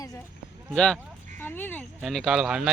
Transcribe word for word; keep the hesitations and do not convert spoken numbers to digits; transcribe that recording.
जा. आम्ही नाही. यांनी काल भांडणं.